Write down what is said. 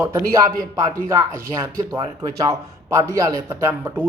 တနည်းအားဖြင့်ပါတီကအရန်ဖြစ်သွားတဲ့အတွက်ကြောင့်ပါတီကလည်းသက်တမ်းမတိုး။